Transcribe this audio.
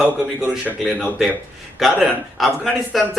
कमी करू शकले नव्हते, कारण अफगाणिस्तानचा.